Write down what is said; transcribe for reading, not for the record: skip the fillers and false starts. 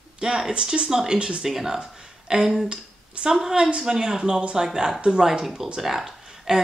Yeah, it's just not interesting enough. And sometimes when you have novels like that, the writing pulls it out.